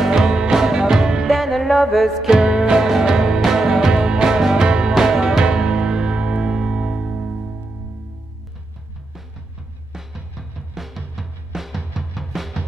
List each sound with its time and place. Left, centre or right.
0.0 s music: centre
1.2 s music: centre
2.4 s music: right
10.8 s drum: centre